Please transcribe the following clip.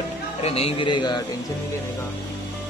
अरे नहीं गिरेगा, टेंशन नहीं लेने का.